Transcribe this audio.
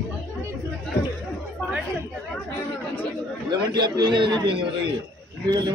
Lemon tea आप पियेंगे नहीं पियेंगे बताइए।